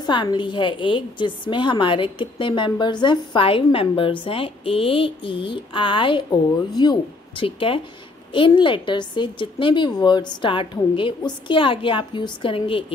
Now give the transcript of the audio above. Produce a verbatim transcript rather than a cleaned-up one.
Family है एक जिसमें हमारे कितने मेंबर्स हैं? फाइव मेंबर्स हैं, ए ई आई ओ यू. ठीक है, इन लेटर से जितने भी वर्ड स्टार्ट होंगे उसके आगे आप यूज़ करेंगे।